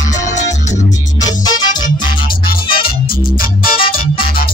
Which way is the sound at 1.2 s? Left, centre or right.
Centre.